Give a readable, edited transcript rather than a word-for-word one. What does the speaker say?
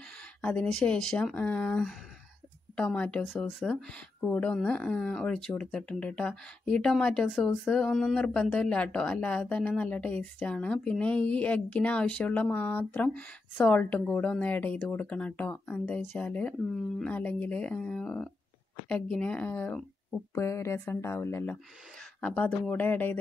അതിന് ശേഷം tomato sauce കൂടെ ഒന്ന് ഒഴിച്ചു കൊടുത്തിട്ടുണ്ട് കേട്ടോ. ഈ ടൊമാറ്റോ സോസ് ഒന്നും നിർബന്ധമില്ല കേട്ടോ, അല്ലാതെ തന്നെ നല്ല ടേസ്റ്റാണ്. പിന്നെ ഈ എഗ്ഗിന് ആവശ്യമുള്ള മാത്രം സോൾട്ടും കൂടെ ഒന്ന് ആഡ് ചെയ്ത് കൊടുക്കണം കേട്ടോ. എന്താ വെച്ചാൽ അല്ലെങ്കിൽ എഗ്ഗിന് ഉപ്പ് രസം ഉണ്ടാവില്ലല്ലോ. അപ്പോൾ അതും കൂടെ ആഡ് ചെയ്ത്.